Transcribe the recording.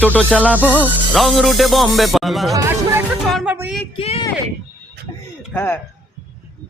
টোটো চালাবো, রং রুটে বম্বে পালাবো। আসলে একটা চড় মারবো। এ কে? হ্যাঁ।